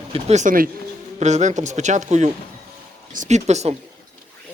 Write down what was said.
Підписаний президентом з печаткою, з підписом.